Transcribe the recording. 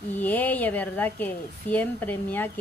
Y ella, ¿verdad?, que siempre me ha